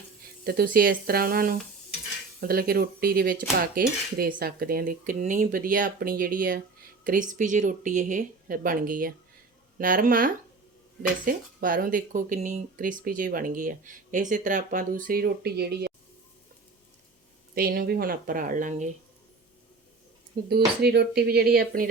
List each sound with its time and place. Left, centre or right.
0.4 s speech: right
17.5 s speech: right
20.8 s speech: right